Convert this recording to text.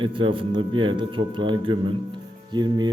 Etrafında bir yerde toprağa gömün. 20.